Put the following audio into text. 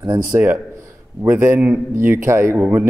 And then see it. Within the UK, well,